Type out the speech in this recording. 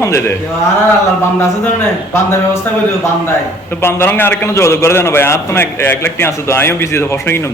হন দে। আর আল্লাহর বান্দা আছে তো নে, বান্দা ব্যবস্থা করে দিও, বান্দায়। তো বান্দার সঙ্গে আরেকখানা যোগাযোগ করে দেন ভাই, আর তো না 1 লাখ টাকা আছে তো, আমিও বিসিএস প্রশ্ন কিনুম।